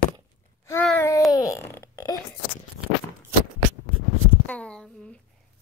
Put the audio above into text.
Hi.